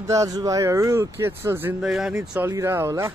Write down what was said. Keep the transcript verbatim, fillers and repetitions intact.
दाजुभाइहरू, के छ जिन्दगानी चलिरह होला?